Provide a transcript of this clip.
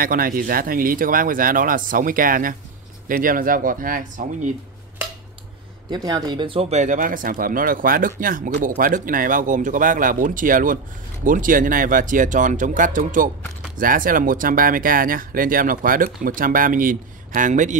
Con này thì giá thanh lý cho các bác với giá đó là 60k nhá. Lên cho em là dao gọt 2 60.000. Tiếp theo thì bên shop về cho bác cái sản phẩm đó là khóa Đức nhá. Một cái bộ khóa Đức như này bao gồm cho các bác là 4 chìa luôn. 4 chìa như này và chìa tròn chống cắt chống trộm. Giá sẽ là 130k nhá. Lên cho em là khóa Đức 130.000, hàng made in.